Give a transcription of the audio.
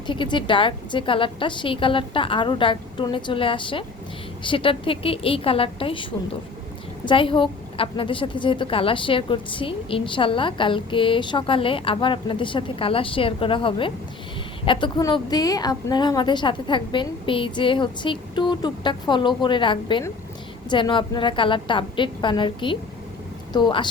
থেকে যে ডার্ক যে কালারটা, সেই কালারটা আরও ডার্ক টোনে চলে আসে, সেটার থেকে এই কালারটাই সুন্দর। যাই হোক, আপনাদের সাথে যেহেতু কালার শেয়ার করছি, ইনশাল্লাহ কালকে সকালে আবার আপনাদের সাথে কালার শেয়ার করা হবে। এতক্ষণ অবধি আপনারা আমাদের সাথে থাকবেন, পেজে হচ্ছে একটু টুকটাক ফলো করে রাখবেন যেন আপনারা কালারটা আপডেট পান আর কি। তো।